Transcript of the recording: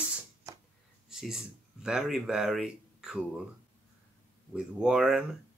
She's very, very cool with Warren.